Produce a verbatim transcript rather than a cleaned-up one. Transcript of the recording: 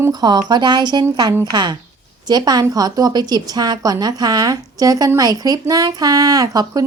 คอก็ได้เช่นกันค่ะ เจ๊ปานขอตัวไปจิบชาก่อนนะคะ เจอกันใหม่คลิปหน้าค่ะ ขอบคุณ